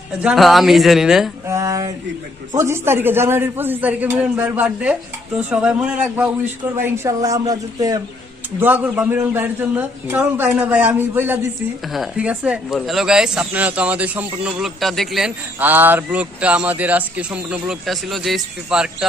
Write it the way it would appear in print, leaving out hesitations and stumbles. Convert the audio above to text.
আমি জানি না। 25 তারিখে, জানুয়ারির 25 তারিখে মিলন ভাইয়ের বার্থডে। তো সবাই মনে রাখবা, উইশ করবা, ইনশাল্লাহ আমরা যাতে দোয়া করবা মিলন ভাইয়ের জন্য। কারণ পাই না ভাই, আমি বইলা দিছি, ঠিক আছে। হ্যালো গাইস, আপনারা তো আমাদের সম্পূর্ণ ব্লগটা দেখলেন। আর ব্লগটা আমাদের আজকে সম্পূর্ণ ব্লগটা ছিল যে এসপি পার্কটা।